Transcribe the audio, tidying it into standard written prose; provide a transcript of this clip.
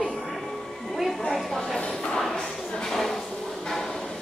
We have corresponded twice since I was the one.